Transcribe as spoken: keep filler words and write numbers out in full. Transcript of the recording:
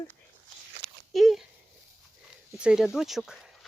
І цей рядочок.